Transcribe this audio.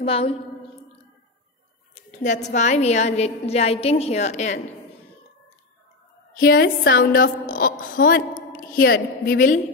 Vowel. That's why we are writing here an. Here sound of horn. Here we will